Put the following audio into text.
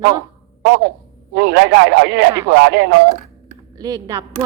เนาะ เพราะก็รายได้เอาอย่างนี้ดีกว่าแน่นอน เลขดับ